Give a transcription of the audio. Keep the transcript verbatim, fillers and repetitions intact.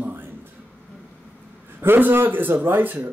Mind. Herzog is a writer.